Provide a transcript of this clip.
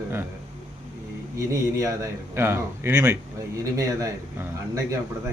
இனியாக தான் இருக்கும். இனிமை. இனிமையாக தான் இருக்கு. அன்னைக்கு அப்படிதான்.